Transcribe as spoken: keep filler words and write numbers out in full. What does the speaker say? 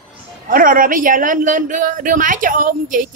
Ờ, rồi rồi bây giờ lên lên đưa đưa máy cho ôn chị.